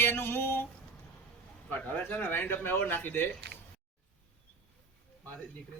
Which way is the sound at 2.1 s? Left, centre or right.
Left.